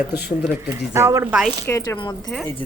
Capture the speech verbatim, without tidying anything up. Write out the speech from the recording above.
এত সুন্দর একটা ডিজাইন, তাও আবার বাইশ ক্যারেটের মধ্যে। এই যে।